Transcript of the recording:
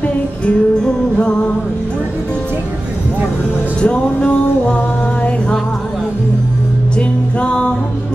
Make you wrong. Don't know why I didn't come.